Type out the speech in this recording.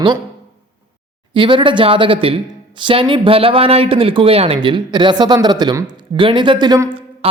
ഇവരുടെ ജാതകത്തിൽ ശനി ബലവാനായിട്ട് നിൽക്കുകയാണെങ്കിൽ രസതന്ത്രത്തിലും ഗണിതത്തിലും